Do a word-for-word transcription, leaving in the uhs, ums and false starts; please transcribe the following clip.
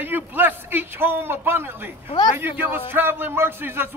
You bless each home abundantly. May you Bless them, give us Lord. traveling mercies as